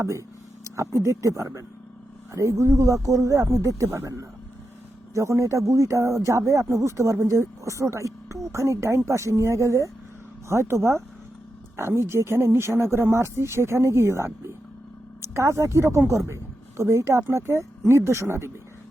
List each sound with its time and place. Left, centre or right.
0.0 s speech: right